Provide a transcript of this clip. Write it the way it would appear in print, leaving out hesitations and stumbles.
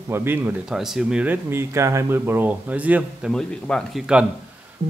Và pin của điện thoại Xiaomi Redmi K20 Pro nói riêng tới mới vị các bạn khi cần.